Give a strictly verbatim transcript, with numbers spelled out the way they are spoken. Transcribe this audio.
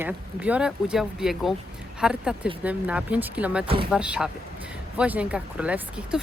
Biorę udział w biegu charytatywnym na pięć kilometrów w Warszawie, w Łazienkach Królewskich. Tu.